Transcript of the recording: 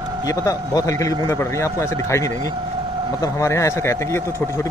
ये पता बहुत हल्की हल्की बूंदें पड़ रही हैं, आपको ऐसे दिखाई नहीं देंगी। मतलब हमारे यहाँ ऐसा कहते हैं कि ये तो छोटी छोटी।